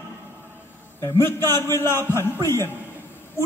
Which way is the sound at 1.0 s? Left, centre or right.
Left.